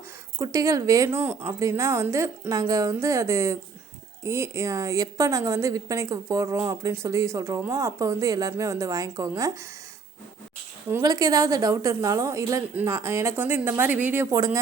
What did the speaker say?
குட்டிகள் வேணும் அப்படின்னா வந்து நாங்கள் வந்து அது எப்போ நாங்கள் வந்து விற்பனைக்கு போடுறோம் அப்படின்னு சொல்லி சொல்கிறோமோ அப்போ வந்து எல்லாருமே வந்து வாங்கிக்கோங்க. உங்களுக்கு ஏதாவது டவுட் இருந்தாலும், இல்லை நான் எனக்கு வந்து இந்த மாதிரி வீடியோ போடுங்க.